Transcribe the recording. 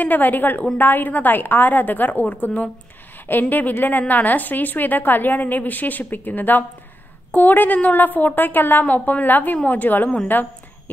വരികൾ ഉണ്ടായിരുന്നതായി ആരാധകർ ഓർക്കുന്നു. എന്റെ വില്ലൻ എന്നാണ് ശ്രീശ്വേത കല്യാണിനെ വിശേഷിപ്പിക്കുന്നത്. കൂടെ നിന്നുള്ള ഫോട്ടോയ്ക്കെല്ലാം ഒപ്പം ലവ് ഇമോജികളുമുണ്ട്.